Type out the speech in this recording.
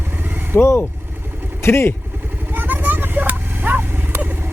2, 3।